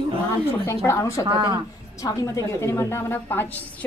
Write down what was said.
लहान छोटे टँक पण आणू शकतो. त्यांनी छावणीमध्ये गेलो, त्यांनी म्हणलं आम्हाला 500.